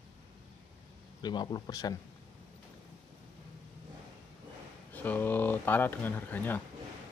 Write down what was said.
50%. Setara dengan harganya.